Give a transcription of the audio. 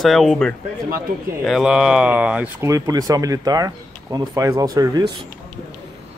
Essa é a Uber. Você matou quem? Ela exclui policial militar quando faz lá o serviço.